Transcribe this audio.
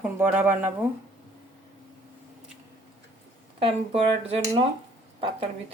এখন বড়া বানাবো। তাই আমি বড়ার জন্য পাতার ভিতরে।